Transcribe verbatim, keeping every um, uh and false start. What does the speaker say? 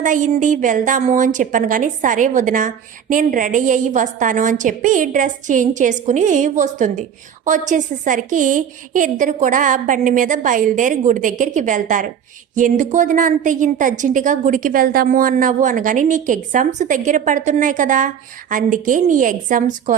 అయ్యింది, వెళ్దాము అని చెప్పాను. కానీ సరే వదిన, నేను రెడీ అయ్యి వస్తాను అని చెప్పి డ్రెస్ చేంజ్ చేసుకుని వస్తుంది. వచ్చేసేసరికి ఇద్దరు కూడా బండి మీద బయలుదేరి గుడి దగ్గరికి వెళ్తారు. ఎందుకు వదిన అంత ఇంత అర్జెంటుగా గుడికి వెళ్దాము అన్నావు అనగానే, నీకు ఎగ్జామ్స్ దగ్గర పడుతున్నాయి కదా, అందుకే నీ ఎగ్జామ్స్.